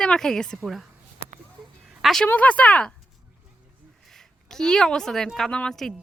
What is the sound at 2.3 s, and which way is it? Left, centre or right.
Speech, centre.